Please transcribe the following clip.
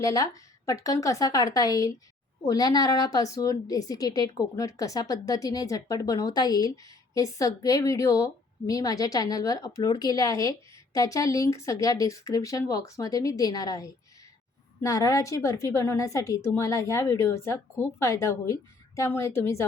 आपल्याला पटकन कसा काढता येईल, ओल्या नारळापासून डेसिकेटेड कोकोनट कशा पद्धतीने झटपट बनवता येईल, हे सगळे व्हिडिओ मी माझ्या चॅनलवर अपलोड केले आहे. त्याच्या लिंक सगळ्या डिस्क्रिप्शन बॉक्समध्ये मी देणार आहे. नारळाची बर्फी बनवण्यासाठी तुम्हाला ह्या व्हिडिओचा खूप फायदा होईल, त्यामुळे तुम्ही जाऊन.